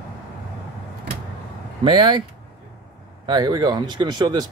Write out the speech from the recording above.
May I? All right, here we go. I'm just going to show this